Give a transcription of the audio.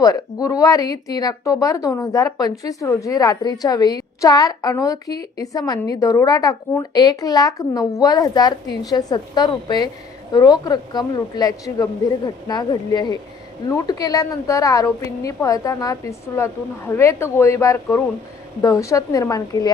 गुरुवारी 3 ऑक्टोबर 2025 रोजी रात्रीच्या वेळी चार अनोळखी इसमांनी दरोडा टाकून 1,90,370 रुपये रोख रक्कम लुटल्याची गंभीर घटना घडली आहे. लूट केल्यानंतर आरोपींनी पळताना पिस्तुलातून हवेत गोळीबार करून दहशत निर्माण केली.